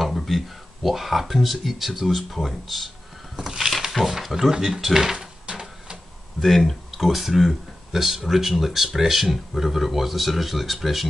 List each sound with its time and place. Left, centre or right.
0.0 s a sound: centre
0.8 s speech: centre
3.3 s speech: centre
5.5 s printer: right
6.4 s speech: centre